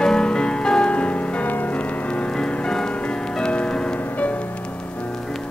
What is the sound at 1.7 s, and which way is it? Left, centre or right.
Music, left.